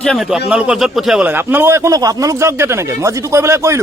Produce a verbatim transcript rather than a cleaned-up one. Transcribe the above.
পঠিয়াম সেইটো আপোনালোকৰ য'ত পঠিয়াব লাগে। আপোনালোকক একো নকওঁ, আপোনালোক যাওকগে তেনেকে। মই যিটো কৰিবলৈ কৰিলো।